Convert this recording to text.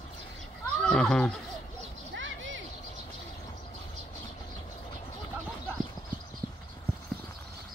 Аҳа.